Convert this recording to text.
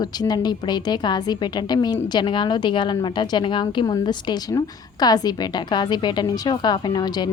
వచ్చిందండి. ఇప్పుడైతే కాజీపేట అంటే మేము జనగాంలో దిగాలన్నమాట. జనగాంకి ముందు స్టేషను కాజీపేట. కాజీపేట నుంచి ఒక half an hour journey.